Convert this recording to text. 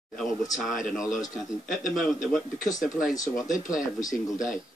Oh, we're tired and all those kind of things. At the moment, because they're playing so well, they play every single day.